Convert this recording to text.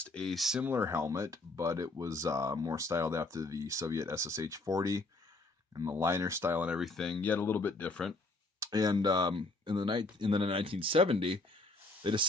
A similar helmet, but it was more styled after the Soviet SSH-40 and the liner style and everything, yet a little bit different. And in the 1970, they decided